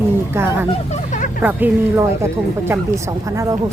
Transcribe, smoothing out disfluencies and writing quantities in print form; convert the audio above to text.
มีการ ประเพณีลอยกระทงประจำปี